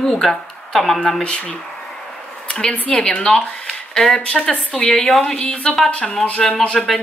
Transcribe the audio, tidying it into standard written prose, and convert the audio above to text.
Długa, to mam na myśli. Więc nie wiem, no przetestuję ją i zobaczę, może będzie.